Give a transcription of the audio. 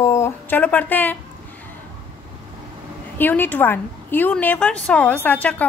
चलो पढ़ते हैं। Unit 1। You never saw such a